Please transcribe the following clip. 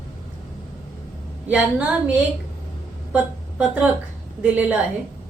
यांना मी एक पत्रक दिलेलं आहे.